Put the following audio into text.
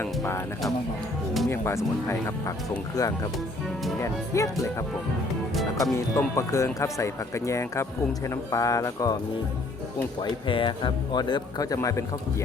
งปลานะครับโอ้เมี่ยงปลาสมุนไพรครับผักทรงเครื่องครับแน่นเอียดเลยครับผม แล้วก็มีต้มปลาเคิงครับใส่ผักกระแยงครับกุ้งแช่น้ำปลาแล้วก็มีกุ้งฝอยแพรครับออเดิร์ฟเขาจะมาเป็นข้าวเกรียบ